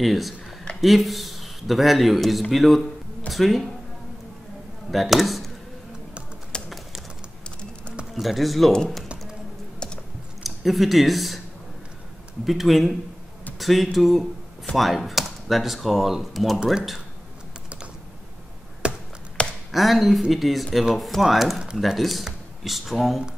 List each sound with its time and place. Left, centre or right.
0.0 s a man's voice: centre
4.9 s speech: centre
6.5 s bird: centre
8.1 s speech: centre
10.4 s speech: centre
12.4 s speech: centre
18.8 s tap: right
19.4 s a sound: left
19.7 s speech: centre